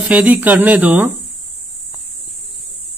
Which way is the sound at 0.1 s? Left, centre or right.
Centre.